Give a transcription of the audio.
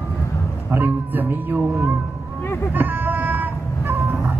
ริวจะไม่ยุ่ง